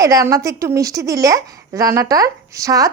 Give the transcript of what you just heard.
রান্নাতে একটু মিষ্টি দিলে রান্নাটার স্বাদ।